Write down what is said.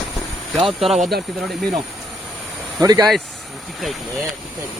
ಯಾವ ತರ ಒದ್ದಾಡ್ತಿದೆ ನೋಡಿ ಮೀನು. ನೋಡಿ ಗಾಯ್ಸ್. ಚಿಕ್ಕ ಐತೆ, ಚಿಕ್ಕ ಐತೆ.